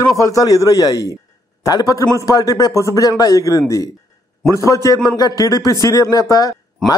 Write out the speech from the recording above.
ఫలితాలు ఎదురయ్యాయి. తాడిపత్రి మున్సిపాలిటీపై పసుపు జెండా ఎగిరింది. మున్సిపల్ చైర్మన్ గా టీడీపీ సీనియర్ నేత, మాజీ